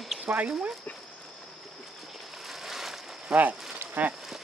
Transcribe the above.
ស្វាយមួយណែហែ។